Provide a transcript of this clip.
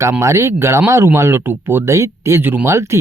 મારી ગળામાં રૂમાલનો ટૂંપો દઈ તે જ રૂમાલથી.